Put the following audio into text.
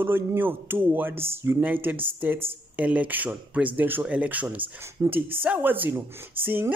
Nnyo towards United States election, presidential elections, nti saawa zino singa.